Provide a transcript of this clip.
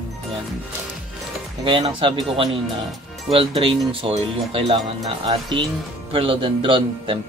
Yan. Kagaya ng sabi ko kanina, well-draining soil yung kailangan na ating Philodendron.